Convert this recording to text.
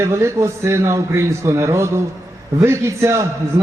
Великого сина українського народу, вихідця з